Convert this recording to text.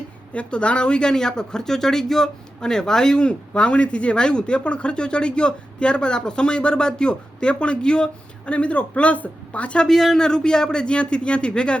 એક તો દાણા ઉગ્યા નહીં, આપણો ખર્ચો ચડી ગયો અને વાવ્યું, વાવણીથી જે વાવ્યું તે પણ ખર્ચો ચડી ગયો, ત્યારબાદ આપણો સમય બરબાદ થયો તે પણ ગયો અને મિત્રો પ્લસ પાછા બિયારણના રૂપિયા આપણે જ્યાંથી ત્યાંથી ભેગા.